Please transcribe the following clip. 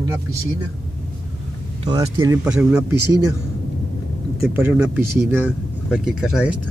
Una piscina. Todas tienen para hacer una piscina. Usted puede hacer una piscina en cualquier casa de estas.